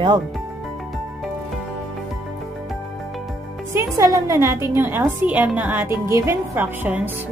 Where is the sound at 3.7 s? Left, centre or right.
Centre.